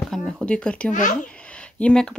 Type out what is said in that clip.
काम मैं खुद ही करती हूँ घर में। ये मैं।